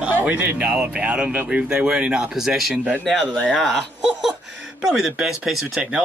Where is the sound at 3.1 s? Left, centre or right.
Centre.